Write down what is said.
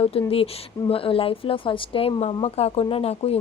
అవుతుంది. లైఫ్లో first time మా అమ్మ కాకుండా నాకు.